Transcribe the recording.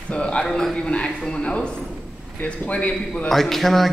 So I don't know if you want to ask someone else. There's plenty of people that. I cannot.